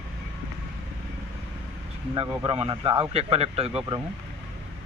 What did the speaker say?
చిన్న గోపురం అన్నట్లు, ఆవుకి ఎక్కువ లెక్కుతుంది గోపురము.